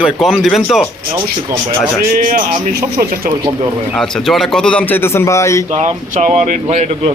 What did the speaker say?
ভাই কম দিবেন তো? হ্যাঁ, অবশ্যই কম ভাই। আচ্ছা। আমি সবসময় চেষ্টা করি কম দেওয়ার ভাই। আচ্ছা, জোড়াটা কত দাম চাইতেছেন ভাই? দাম চাওয়া রেট ভাই এটা।